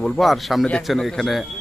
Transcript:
বলবো। আর সামনে দেখছেন এখানে।